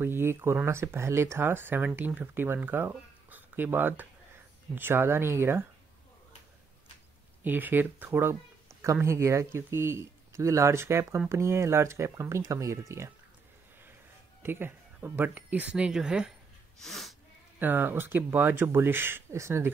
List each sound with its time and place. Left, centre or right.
0.0 s speech: right
7.4 s speech: right
14.4 s speech: right; by 16.3 s centre
16.8 s speech: centre
17.6 s speech: right